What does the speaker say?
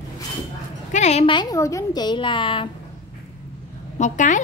Cái này em bán cho cô chú anh chị là một cái.